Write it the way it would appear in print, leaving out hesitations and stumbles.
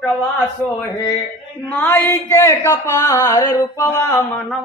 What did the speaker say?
सोहे माई के कपार रूपवा मनवा।